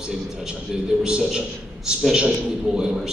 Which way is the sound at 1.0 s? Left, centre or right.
Centre.